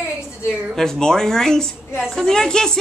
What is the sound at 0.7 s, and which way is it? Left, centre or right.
Speech, centre.